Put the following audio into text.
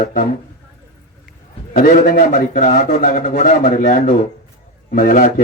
చేస్తాము. అదేవిధంగా మరి ఇక్కడ ఆటో నగర్ను కూడా మరి ల్యాండ్ మరి ఎలా.